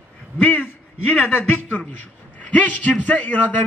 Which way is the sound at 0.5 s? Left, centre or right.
Left.